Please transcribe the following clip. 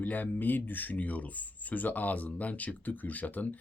Evlenmeyi düşünüyoruz. Sözü ağzından çıktı Kürşat'ın.